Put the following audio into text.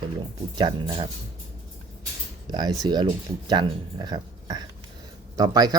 เป็นหลวงปู่จันทร์นะครับ ลายเสือหลวงปู่จันทร์นะครับอ่ะ ต่อไปครับ